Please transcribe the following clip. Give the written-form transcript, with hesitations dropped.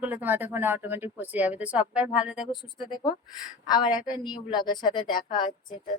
তোমাদের ফোনে অটোমেটিক পৌঁছে যাবে। তো সবাই ভালো থেকো, সুস্থ থেকো। আবার একটা নিউ ব্লগের সাথে দেখা হচ্ছে। তো।